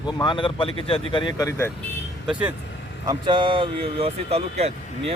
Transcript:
व महानगरपालिकेचे अधिकारी हे करीत आहेत. तसेच आमच्या व्यवस्थित तालुक्यात नियम.